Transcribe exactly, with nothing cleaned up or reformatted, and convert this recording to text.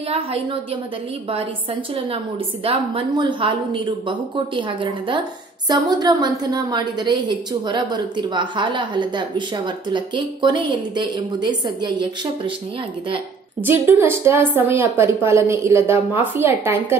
ಹೈನೋದ್ಯಮದಲ್ಲಿ ಭಾರಿ ಸಂಚಲನ ಮೂಡಿಸಿದ ಮನ್ಮುಲ್ ಹಾಲು ನೀರು ಬಹುಕೋಟಿ ಹಗರಣದ ಸಮುದ್ರ ಮಂಥನ ಮಾಡಿದರೆ ಹೆಚ್ಚು ಹೊರಬರುತ್ತಿರುವ ಹಾಲಾಹಲದ ವಿಷವರ್ತುಲಕ್ಕೆ ಕೊನೆಯಲ್ಲಿದೆ ಎಂಬುದೇ ಸದ್ಯ ಯಕ್ಷ ಪ್ರಶ್ನೆಯಾಗಿದೆ. ಜಿಡ್ಡು ನಷ್ಟ, ಸಮಯ ಪರಿಪಾಲನೆ ಇಲ್ಲದ ಮಾಫಿಯಾ ಟ್ಯಾಂಕರ್.